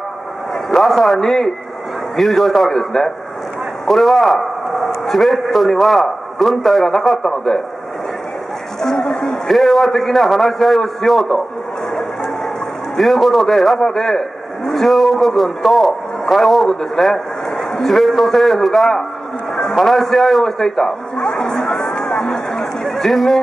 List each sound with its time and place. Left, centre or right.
0.7 s a man's voice: centre
8.8 s a sound: centre
9.5 s a man's voice: centre
12.9 s a man's voice: centre
21.5 s crowd: centre
22.8 s speech: centre